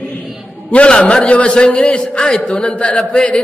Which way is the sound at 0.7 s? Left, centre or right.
Left.